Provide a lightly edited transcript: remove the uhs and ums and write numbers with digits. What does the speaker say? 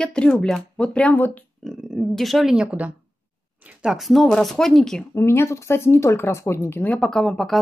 3 рубля. Вот прям вот дешевле некуда. Так, снова расходники. У меня тут, кстати, не только расходники, но я пока вам показываю.